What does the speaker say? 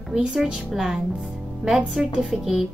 Research plans, med certificate,